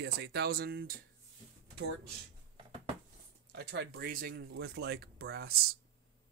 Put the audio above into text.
CS8000 torch. I tried brazing with like brass.